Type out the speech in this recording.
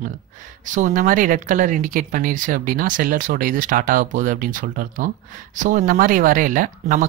So இந்த மாதிரி red colour indicate பண்ணிருச்சு அப்படின்னா செல்லர்ஸோட இது ஸ்டார்ட் ஆக போகுது அப்படின்னு சொல்லிட்டு அர்த்தம். ஸோ இந்த மாதிரி வரையில நம்ம